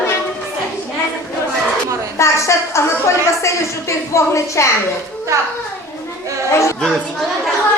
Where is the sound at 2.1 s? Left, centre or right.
Left.